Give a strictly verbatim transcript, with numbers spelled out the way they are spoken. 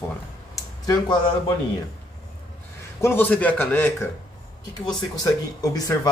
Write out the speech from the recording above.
Fora. Triângulo, quadrado, bolinha. Quando você vê a caneca, o que que você consegue observar?